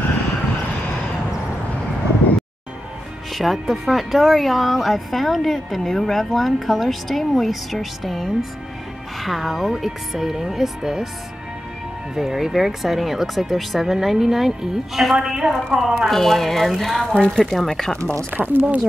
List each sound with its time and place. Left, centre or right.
3.3 s speech: centre
12.2 s speech: centre
18.4 s speech: right